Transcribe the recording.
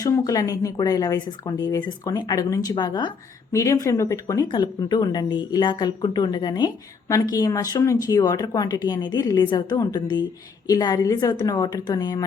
Mushroom ముక్కలన్నింటినీ కూడా ఇలా వేసేసుకోండి. వేసేసుకొని అడుగు నుంచి బాగా మీడియం ఫ్లేమ్లో పెట్టుకొని కలుపుకుంటూ ఉండండి. ఇలా కలుపుకుంటూ ఉండగానే మనకి మష్రూమ్ నుంచి వాటర్ క్వాంటిటీ అనేది రిలీజ్ అవుతూ ఉంటుంది. ఇలా రిలీజ్ అవుతున్న వాటర్తోనే.